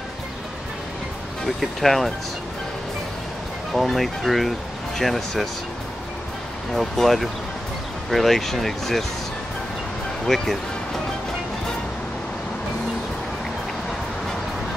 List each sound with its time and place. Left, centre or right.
1.4 s speech: centre
3.7 s speech: centre
6.7 s speech: centre
10.2 s speech: centre